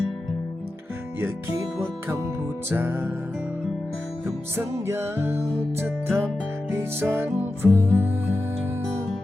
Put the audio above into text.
อย่าคิดว่าคำพูดจา คำสัญญา จะทำให้ฉันฟื้น